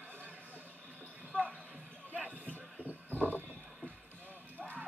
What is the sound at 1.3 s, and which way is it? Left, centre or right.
Basketball bounce, right.